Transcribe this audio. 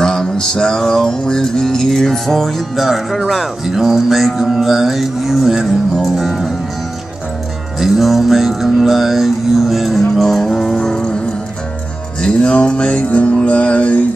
Promise I'll always be here for you, darling. Turn around. They don't make 'em like you anymore. They don't make 'em like you anymore. They don't make 'em like.